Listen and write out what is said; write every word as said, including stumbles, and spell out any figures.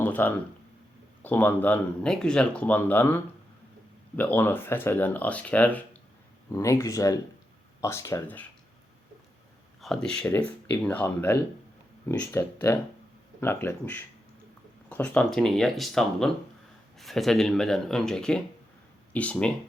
Komutan, kumandan ne güzel kumandan ve onu fetheden asker ne güzel askerdir. Hadis-i şerif İbn Hanbel Müsned'de nakletmiş. Konstantiniye İstanbul'un fethedilmeden önceki ismi.